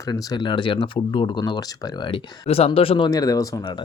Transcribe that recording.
ഫ്രണ്ട്സും എല്ലാവരും ചേർന്ന് ഫുഡ് കൊടുക്കുന്ന കുറച്ച് പരിപാടി. ഒരു സന്തോഷം തോന്നിയൊരു ദിവസമാണ് കേട്ടോ.